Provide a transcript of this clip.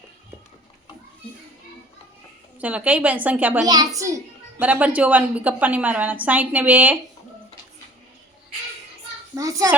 ચલો, કઈ સંખ્યા બની? 82. બરાબર જોવાનું, ગપ્પા નહીં મારવાના. 60 ને 2? 62.